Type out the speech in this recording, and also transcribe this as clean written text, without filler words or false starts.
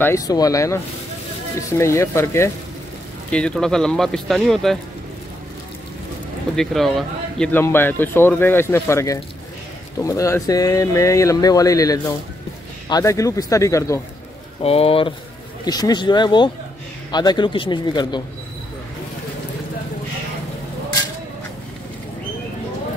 250 वाला है ना, इसमें ये फ़र्क है कि जो थोड़ा सा लंबा पिस्ता नहीं होता है वो दिख रहा होगा, ये लंबा है तो 100 रुपये का इसमें फ़र्क है। तो मतलब से मैं ये लंबे वाले ही ले लेता हूँ। आधा किलो पिस्ता भी कर दो और किशमिश जो है वो आधा किलो किशमिश भी कर दो।